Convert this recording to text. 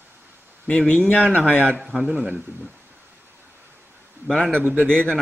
මේ විඥාන හයත් හඳුනගෙන තිබුණා. බලන්න බුද්ධ දේශනා.